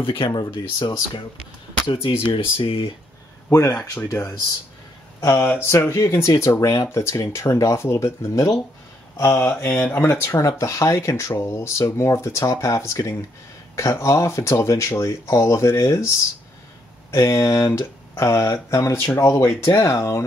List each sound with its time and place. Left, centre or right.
0.0 s speech: left
1.9 s speech: left
3.4 s speech: left
5.2 s speech: left
9.1 s speech: left
9.7 s speech: centre
9.9 s speech: left
17.1 s speech: left